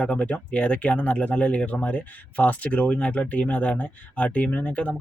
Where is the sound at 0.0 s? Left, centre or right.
Left.